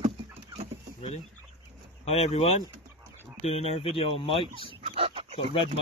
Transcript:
Ready? Hi everyone, doing our video on mites. Got red